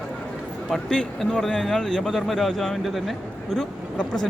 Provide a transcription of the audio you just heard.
പട്ടി എന്ന് പറഞ്ഞു കഴിഞ്ഞാൽ യമധർമ്മരാജാവിന്റെ തന്നെ ഒരു റെപ്രസെൻറ്റേറ്റീവ്.